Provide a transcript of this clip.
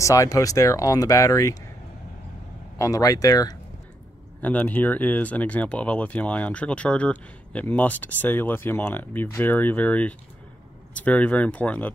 Side post there on the battery on the right there. And then here is an example of a lithium ion trickle charger. It must say lithium on it. It's very, very important that